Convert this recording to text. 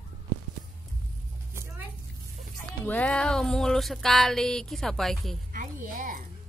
Wow, mulus sekali. Iki siapa iki? Alia.